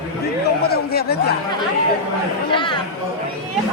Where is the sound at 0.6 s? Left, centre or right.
Left.